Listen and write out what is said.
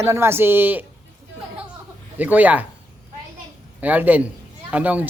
Ano naman si Kuya? Si Alden. Anong